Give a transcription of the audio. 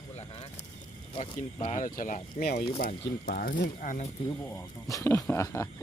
ว่ากินปลาแล้วฉลาด แมวอยู่บ้านกินปลายังอ่านหนังสือบ่ออกเนาะ